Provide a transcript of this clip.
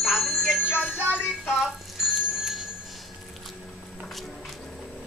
Come and get your lollipop.